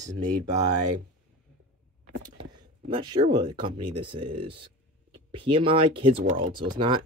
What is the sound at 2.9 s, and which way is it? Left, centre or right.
Speech, centre.